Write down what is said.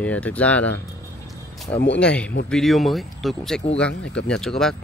Thực ra là mỗi ngày một video mới, tôi cũng sẽ cố gắng để cập nhật cho các bác.